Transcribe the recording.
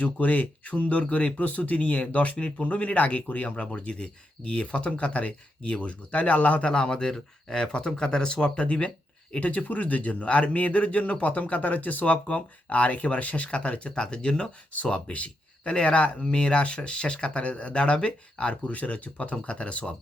করে সুন্দর করে প্রস্তুতি নিয়ে 10 মিনিট 15 মিনিট আগে করে আমরা মসজিদে গিয়ে প্রথম কাতারে গিয়ে বসবো। তাহলে আল্লাহ তাআলা আমাদের প্রথম কাতারে সোয়াবটা দিবেন। এটা হচ্ছে পুরুষদের জন্য। আর মেয়েদের জন্য প্রথম কাতার হচ্ছে সোয়াব কম, আর একেবারে শেষ কাতার হচ্ছে তাদের জন্য সোয়াব বেশি। তাহলে এরা মেয়েরা শেষ কাতারে দাঁড়াবে, আর পুরুষেরা হচ্ছে প্রথম কাতারে সোয়াব।